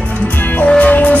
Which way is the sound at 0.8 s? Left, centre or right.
Left.